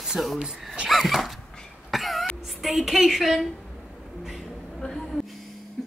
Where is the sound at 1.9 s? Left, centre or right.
Centre.